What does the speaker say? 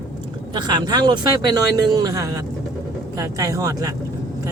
จะขามทางรถไฟไปหน่อยนึงนะคะ ก็ใกล้ฮอดละ